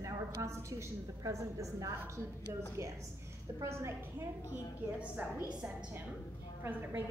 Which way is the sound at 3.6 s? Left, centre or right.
Right.